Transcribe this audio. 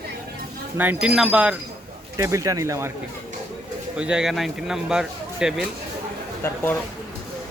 19 number টেবিলটা নিলাম আর কি, ওই জায়গায় 19 নাম্বার টেবিল। তারপর।